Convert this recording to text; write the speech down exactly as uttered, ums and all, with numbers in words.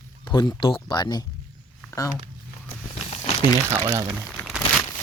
ฝนตกบาดนี้ เอ้า เป็นไงเขาเราบัดนี้